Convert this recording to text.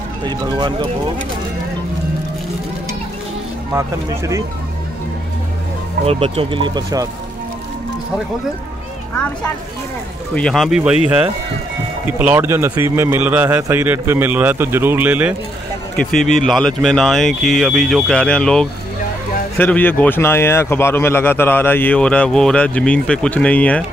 तो ये भगवान का भोग, माखन मिश्री और बच्चों के लिए प्रसाद। सारे खोल दे। तो यहाँ भी वही है कि प्लॉट जो नसीब में मिल रहा है, सही रेट पे मिल रहा है तो ज़रूर ले लें। किसी भी लालच में ना आए कि अभी जो कह रहे हैं लोग, सिर्फ ये घोषणाएं हैं, अखबारों में लगातार आ रहा है, ये हो रहा है, वो हो रहा है, ज़मीन पे कुछ नहीं है।